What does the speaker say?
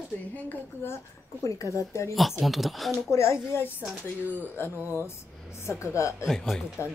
という変革がここに飾ってあります。あ、本当だ。これ会津八一さんという作家が作ったん。